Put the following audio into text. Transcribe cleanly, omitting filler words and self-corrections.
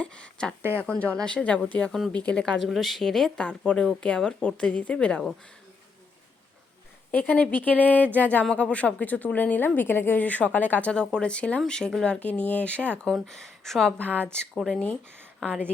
4টে এখন জল আসে, যাবতীয় এখন বিকেলে কাজগুলো সেরে তারপরে ওকে আবার পড়তে দিতে বেরাবো। এখানে বিকেলে যা জামা কাপড় সব কিছু তুলে নিলাম। বিকেলে ওই সকালে কাচা ধোয়া করেছিলাম সেগুলো আর কি নিয়ে এসে এখন সব ভাঁজ করে নিই। আর এদিকে।